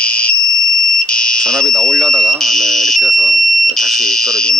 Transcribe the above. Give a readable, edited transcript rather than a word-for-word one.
전압이 나오려다가 네, 이렇게 해서 다시 떨어지고.